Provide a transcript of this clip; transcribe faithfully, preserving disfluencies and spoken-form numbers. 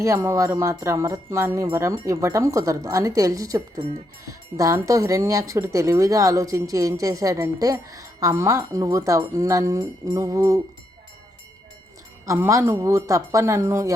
అమ్మవారు మాత్రం అమరత్వాన్ని వరం ఇవ్వటం కుదరదు అని తేల్చి చెప్తుంది. దాంతో హిరణ్యాక్షుడు తెలివిగా ఆలోచించి ఏం చేశాడంటే, అమ్మ నువ్వు త నన్ను నువ్వు అమ్మ నువ్వు తప్ప నన్ను.